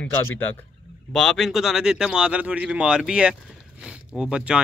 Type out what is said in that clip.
इनका अभी तक। बाप इनको दाना देता है, माँ ज़रा थोड़ी सी बीमार भी है, वो बच्चा।